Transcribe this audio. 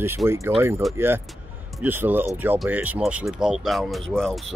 This week going, but yeah, just a little job here. It's mostly bolt down as well, so.